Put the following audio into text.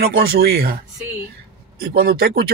Con su hija. Sí. Y cuando usted escuchó